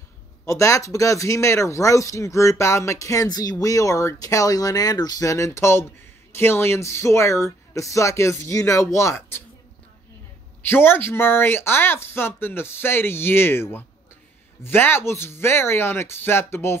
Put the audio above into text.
Well, that's because he made a roasting group out of Mackenzie Wheeler and Kelly Lynn Anderson and told Killian Sawyer to suck his you-know-what. George Murray, I have something to say to you. That was very unacceptable.